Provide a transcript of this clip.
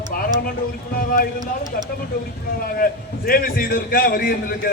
பாராளுமன்ற உறுப்பினராக இருந்தாலும் சட்டமன்ற உறுப்பினராக சேவை செய்ததற்காக வருகின்றிருக்கிற.